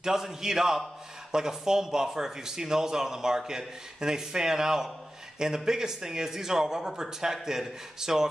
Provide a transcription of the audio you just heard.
Doesn't heat up like a foam buffer if you've seen those out on the market, and they fan out. And the biggest thing is these are all rubber protected, so